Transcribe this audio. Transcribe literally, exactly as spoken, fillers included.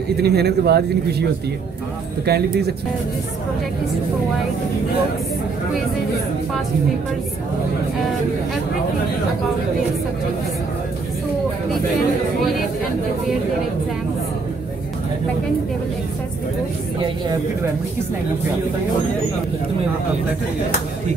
इतनी मेहनत के बाद इतनी खुशी होती है, तो kindly please. This project is to provide books, quizzes, past papers, um, everything about their subjects, so they can read it and prepare their exams. Backend, they will access the books. ये app की development किस language पे आपने की? ठीक।